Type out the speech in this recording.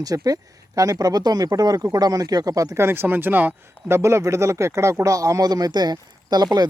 చెప్పి. కానీ ప్రభుత్వం ఇప్పటి వరకు కూడా మనకి యొక్క పథకానికి సంబంధించిన డబ్బుల విడుదలకు ఎక్కడా కూడా ఆమోదం అయితే తెలపలేదు.